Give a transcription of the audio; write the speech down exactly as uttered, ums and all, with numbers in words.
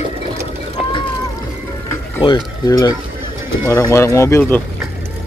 Woi, gila. Barang-barang mobil tuh.